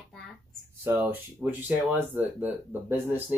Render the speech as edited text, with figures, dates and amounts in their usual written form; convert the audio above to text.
So, what'd you say it was? The business name?